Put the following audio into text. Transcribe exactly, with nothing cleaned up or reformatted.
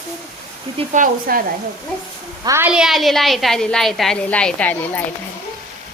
किती पाऊस आलाय हो. आली आली लाईट आली, लाईट आली, लाईट आली, लाईट आली.